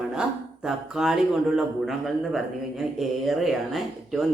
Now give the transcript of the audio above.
തക്കാളി കൊണ്ടുള്ള ഗുണങ്ങൾ എന്ന് പറഞ്ഞു കഴിഞ്ഞാൽ ഏറെയാണ്. ഏറ്റവും.